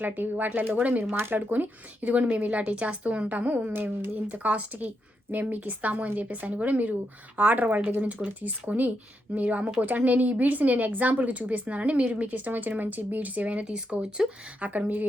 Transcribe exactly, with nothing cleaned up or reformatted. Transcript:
అట్లాంటి వాటిలలో కూడా మీరు మాట్లాడుకొని, ఇదిగోండి మేము ఇలాంటివి చేస్తూ ఉంటాము, మేము ఇంత కాస్ట్కి మేము మీకు ఇస్తాము అని చెప్పేసి అని కూడా మీరు ఆర్డర్ వాళ్ళ దగ్గర నుంచి కూడా తీసుకొని మీరు అమ్ముకోవచ్చు. అంటే నేను ఈ బీడ్స్ నేను ఎగ్జాంపుల్కి చూపిస్తున్నానండి. మీరు మీకు ఇష్టం వచ్చిన మంచి బీడ్స్ ఏవైనా తీసుకోవచ్చు అక్కడ మీరు.